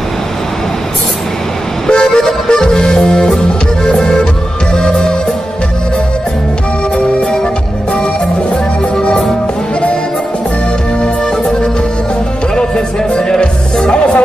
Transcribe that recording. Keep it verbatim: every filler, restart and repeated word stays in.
Buenas noches, señores. Vamos a